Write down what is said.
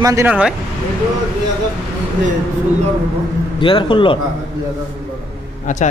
কিমান দিনৰ হয়? 2016। আচ্ছা।